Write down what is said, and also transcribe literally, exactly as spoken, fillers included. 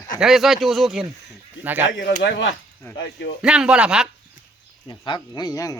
เดี๋ยวจะซอยจูสู้กินนะครับ กินข้าวสวยป่ะซอยจุ ยังบ่ละพัก เนี่ยพักไม่ยัง。